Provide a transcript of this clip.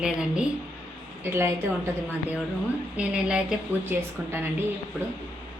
లేదండి, ఇట్లా అయితే ఉంటుంది మా దేవుడు రూము. నేను ఇలా అయితే పూజ చేసుకుంటానండి ఇప్పుడు.